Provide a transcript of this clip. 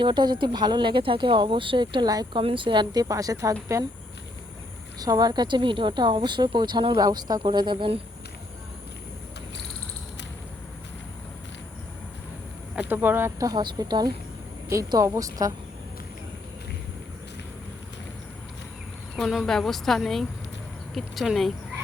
ভিডিওটা যদি ভালো লেগে থাকে অবশ্যই একটা like, comment, share দিয়ে পাশে থাকবেন। সবার কাছে ভিডিওটা অবশ্যই পৌঁছানোর ব্যবস্থা করে দেবেন। এত বড় একটা হসপিটাল, এই তো অবস্থা, কোনো ব্যবস্থা নেই, কিচ্ছু নেই।